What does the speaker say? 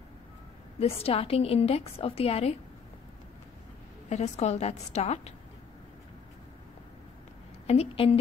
The starting index of the array, let us call that start, and the ending